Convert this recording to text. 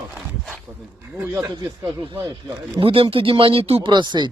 Ну, я тобі скажу, знаєш, як його. Будемо тоді маніту просити.